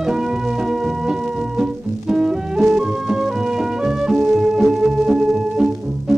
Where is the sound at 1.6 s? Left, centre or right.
Centre.